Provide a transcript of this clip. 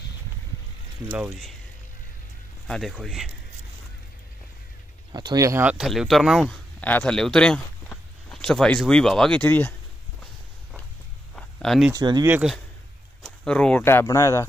लओ जी, एह् देखो जी, इत्थों दी असें थल्ले उतरना हून। एह् थल्ले उतरे आं, सफाई सफूई वाह्वा कीती दी ऐ। एह् नीचे दी बी इक रोड टैप बनाए दा।